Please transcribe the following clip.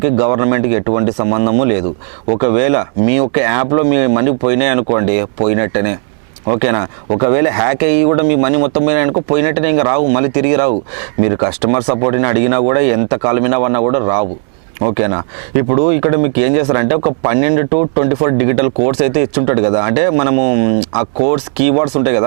గవర్నమెంట్కి ఎటువంటి సంబంధము లేదు. ఒకవేళ మీ యొక్క యాప్లో మీ మనీ పోయినాయి అనుకోండి, పోయినట్టనే, ఓకేనా. ఒకవేళ హ్యాక్ అయ్యి కూడా మీ మనీ మొత్తం పోయినాయి అనుకో, పోయినట్టునే, ఇంకా రావు, మళ్ళీ తిరిగి రావు. మీరు కస్టమర్ సపోర్ట్ని అడిగినా కూడా ఎంత కాలమైనా వన్నా కూడా రావు, ఓకేనా. ఇప్పుడు ఇక్కడ మీకు ఏం చేస్తారంటే ఒక 12 to 24 digital course అయితే ఇచ్చుంటాడు కదా, అంటే మనము ఆ కోర్స్ కీవర్డ్స్ ఉంటాయి కదా.